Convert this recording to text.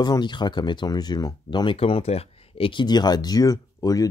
Revendiquera comme étant musulman dans mes commentaires et qui dira Dieu au lieu